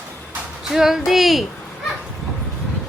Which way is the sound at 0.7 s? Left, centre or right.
Centre.